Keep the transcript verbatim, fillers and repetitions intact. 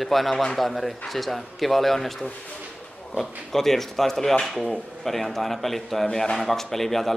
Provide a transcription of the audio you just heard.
Painaa one-timeri sisään. Kiva oli onnistua. Kotiedusta taistelu jatkuu perjantaina Peliittoja vieraana kaksi peliä vielä.